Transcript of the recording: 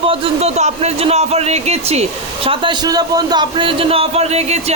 পর্যন্ত তো আপনার জন্য অফার রেখেছি, 27 রোজা পর্যন্ত আপনাদের জন্য অফার রেখেছি।